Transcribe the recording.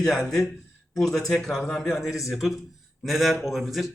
Geldi. Burada tekrardan bir analiz yapıp neler olabilir?